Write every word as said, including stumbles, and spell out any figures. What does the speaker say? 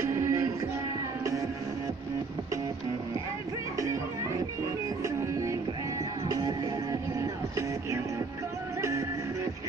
Everything I need is on the ground. You.